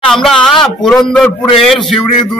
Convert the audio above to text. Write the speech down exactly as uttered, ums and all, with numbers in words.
আমরা পুরন্দরপুরের সিউড়ি।